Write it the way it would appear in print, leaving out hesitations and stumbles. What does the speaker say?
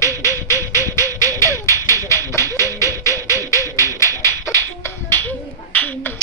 接下来我们从中医的角度切入来。中医呢可以把对。